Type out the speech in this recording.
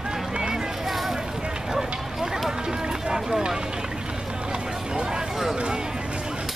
I'm going.